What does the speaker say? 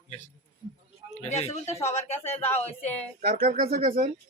গেছে বলতে সবার কাছে যাওয়া হয়েছে। কার কার কাছে গেছেন?